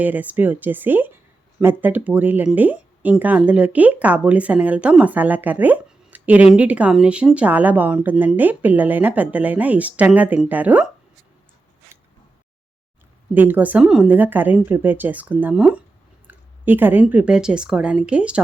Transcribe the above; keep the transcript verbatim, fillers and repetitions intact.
Recipe వచ్చేసి మెత్తటి పూరీలండి. ఇంకా అందులోకి కాబూలీ శనగలతో మసాలా కర్రీ. ఈ రెండింటి కాంబినేషన్ చాలా బాగుంటుందండి. పిల్లలైనా పెద్దలైనా ఇష్టంగా తింటారు. దీనికోసం ముందుగా కర్రీని ప్రిపేర్ చేసుకుందాము. ఈ కర్రీని ప్రిపేర్ చేసుకోవడానికి స్టవ్